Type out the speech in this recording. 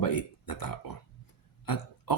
Mabait na tao. At